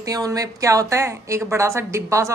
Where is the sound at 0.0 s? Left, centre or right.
Centre.